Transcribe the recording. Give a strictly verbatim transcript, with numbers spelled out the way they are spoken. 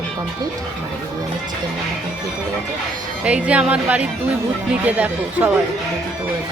Complete, মানে বিরিয়ানির chicken রান্না কমপ্লিট হয়ে গেছে। এই যে আমার বাড়ির দুই ভূতনিকে দেখো সবাই। তো।